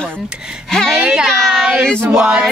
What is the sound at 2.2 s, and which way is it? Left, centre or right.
Speech, right.